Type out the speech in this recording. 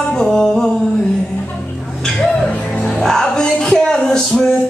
Boy, I've been careless with.